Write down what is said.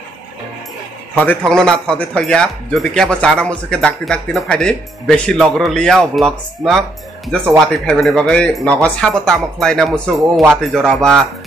Thode thongno na thode thokya, jodi kebo chana muchungkhe dakti dakti no phaidi, besi logro liya o vlogs no, just watwi phaimani bagwi nogo sabo tamo khlaina muchung o watwi jora ba.